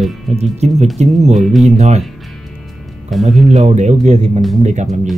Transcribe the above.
Nó chỉ 9,9 10 cái zin thôi. Còn mấy phím lô đểu kia thì mình không đề cập làm gì.